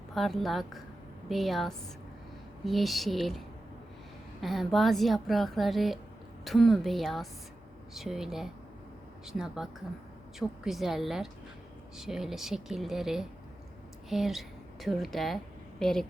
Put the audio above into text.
Parlak, beyaz, yeşil. Bazı yaprakları tümü beyaz. Şöyle şuna bakın. Çok güzeller. Şöyle şekilleri her türde.